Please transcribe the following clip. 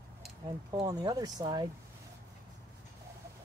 And pull on the other side.